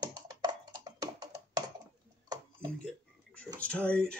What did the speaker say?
Make sure it's tight.